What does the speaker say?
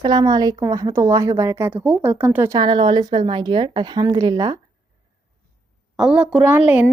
அஸ்ஸலாமு அலைக்கும் வரஹ்மத்துல்லாஹி வபரகாத்துஹு. Welcome to channel all is well my dear. அல்ஹம்துலில்லாஹ். அல்லாஹ் குர்ஆனில் என்ன